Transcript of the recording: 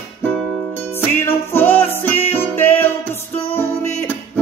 Se não fosse o teu costume.